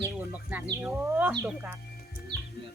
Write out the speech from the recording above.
ยายอ้วนบอกขนาดนี้เนาะ โอ้ตกกัก